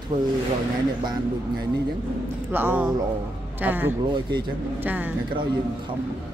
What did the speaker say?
ធ្វើរាល់ថ្ងៃនេះបានដូចថ្ងៃនេះអញ្ចឹង ល្អ ល្អ ចា អត់គ្រប់គីឡូឲ្យគេអញ្ចឹង ចា ថ្ងៃក្រោយយើងខំ។